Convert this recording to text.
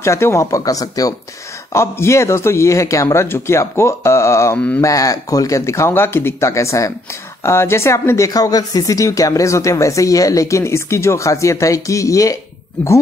चाहते हो वहां पर कर सकते हो। अब ये है दोस्तों, ये है कैमरा जो कि आपको मैं खोल के दिखाऊंगा कि दिखता कैसा है। जैसे आपने देखा होगा सीसीटीवी कैमरेज होते हैं वैसे ही है, लेकिन इसकी जो खासियत है कि ये घूम